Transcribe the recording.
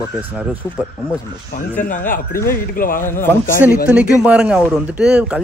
பேசினாரு. சூப்பர், ரொம்ப சந்தோஷம். ஃபங்க்ஷன் நாங்க அப்படியே வீட்டுக்குள்ள வாங்க. ஃபங்க்ஷன் இத்தனைக்கும் பாருங்க, அவர் வந்துட்டு.